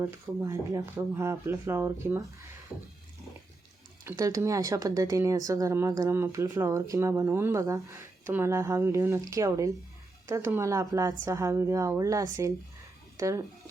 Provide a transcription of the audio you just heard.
खूप भारी लागतो हा आपला फ्लॉवर किमा. तर तुम्ही अशा पद्धतीने असं गरमागरम आपलं फ्लॉवर किमा बनवून बघा, तुम्हाला हा व्हिडिओ नक्की आवडेल. तर तुम्हाला आपला आजचा हा व्हिडिओ आवडला असेल तर.